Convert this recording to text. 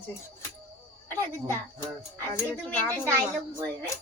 ঠাকুরদা, আজকে তুমি একটা ডায়লগ বলবে।